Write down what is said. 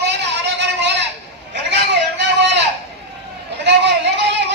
Auto కాడికి పోలే, వెనకాకు.